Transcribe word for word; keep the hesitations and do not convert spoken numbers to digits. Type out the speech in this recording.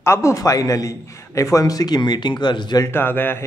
अब finally F O M C की meeting का रिजल्ट आ गया है।